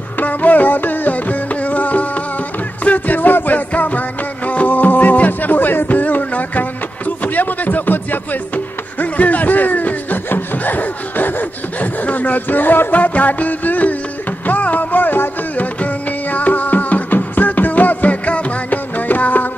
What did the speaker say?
Mambo yaliyo dunia, sitiwaze kama neno muhibi unakan. Tuvulie mo bete kodi ya kwezi. Ngisi. Namejua kwa dalili mambo yaliyo dunia, sitiwaze kama neno yangu.